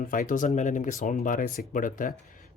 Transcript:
5000 ಮೇಲೆ ನಿಮಗೆ ಸೌಂಡ್ ಬಾರೇ ಸಿಕ್ಬಿಡುತ್ತೆ.